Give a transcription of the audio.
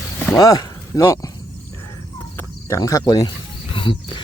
มาพี่น้อง จังคักกว่านี้